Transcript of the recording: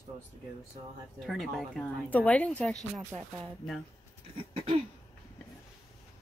Supposed to do, so I'll have to call Turn it back on. them and find out. The lighting's actually not that bad. No.